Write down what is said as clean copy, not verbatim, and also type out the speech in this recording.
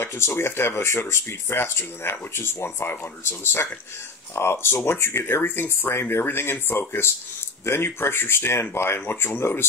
So we have to have a shutter speed faster than that, which is 1/500th of a second. So once you get everything framed, everything in focus, then you press your standby, and what you'll notice